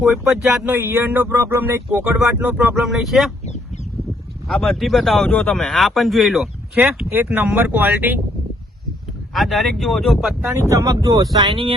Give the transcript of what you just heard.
કોઈ પણ જાતનો ઈયળનો પ્રોબ્લેમ નહીં, કોકડવાટનો પ્રોબ્લેમ નહીં છે. આ બધી બતાવો જો તમે, આ પણ જોઈ લો છે, એક નંબર ક્વોલિટી. આ દરેક જુઓ, જો પત્તાની ચમક જુઓ, શાઇનિંગ.